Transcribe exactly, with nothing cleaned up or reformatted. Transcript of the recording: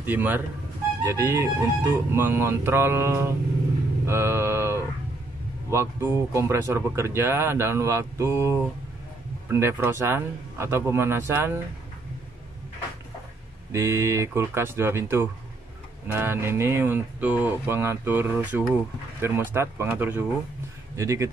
Timer. Jadi untuk mengontrol eh, waktu kompresor bekerja dan waktu pendefrosan atau pemanasan di kulkas dua pintu. Dan ini untuk pengatur suhu, termostat pengatur suhu. Jadi